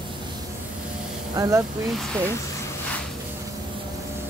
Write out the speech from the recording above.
I love green space.